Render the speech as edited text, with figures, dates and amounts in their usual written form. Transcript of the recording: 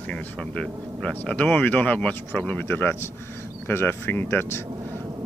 It from the rats. At the moment we don't have much problem with the rats because I think that.